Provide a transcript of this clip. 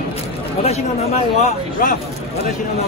私の名前はラフ。私の名